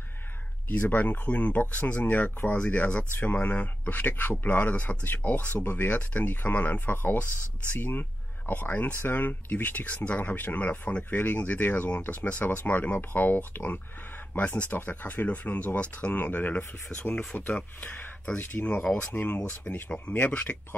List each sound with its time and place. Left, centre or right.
0.7 s speech: left
3.8 s speech: left
5.6 s speech: left
5.9 s speech: left
7.0 s speech: left
18.5 s speech: left